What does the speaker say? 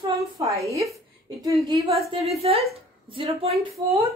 From 5, it will give us the result 0.4.